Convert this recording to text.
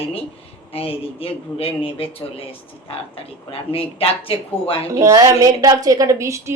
এদিক দিয়ে ঘুরে নেবে চলে এসেছি তাড়াতাড়ি করে। আর মেঘ ডাকছে খুব। হ্যাঁ, মেঘ ডাকছে, এখানে বৃষ্টি।